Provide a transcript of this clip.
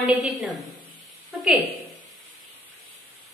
Digit number. Okay.